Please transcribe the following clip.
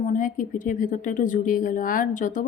মনে হয় কি পিঠের ভেতরটা একটু জুড়িয়ে গেল। আর যত।